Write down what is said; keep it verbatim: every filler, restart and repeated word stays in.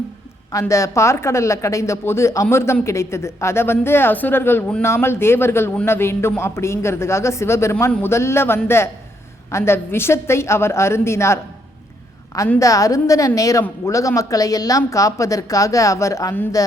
அந்த பாற்கடலில் கடைந்த போது அமிர்தம் கிடைத்தது. அதை வந்து அசுரர்கள் உண்ணாமல் தேவர்கள் உண்ண வேண்டும் அப்படிங்கிறதுக்காக சிவபெருமான் முதல்ல வந்த அந்த விஷத்தை அவர் அருந்தினார். அந்த அருந்தன நேரம் உலக மக்களையெல்லாம் காப்பதற்காக அவர் அந்த.